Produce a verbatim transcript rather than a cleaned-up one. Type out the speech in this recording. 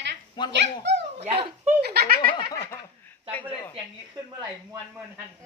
ม่วนกว่าหมู่ ยาฮู จำไว้เลยเสียงนี้ขึ้นเมื่อไหร่มวนเมื่อนั้น